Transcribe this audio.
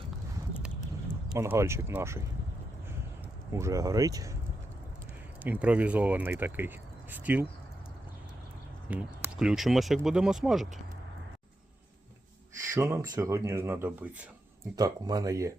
Мангальчик наш уже горить. Імпровізований такий стіл. Ну, включимося, як будемо смажити. Що нам сьогодні знадобиться? І так, у мене є.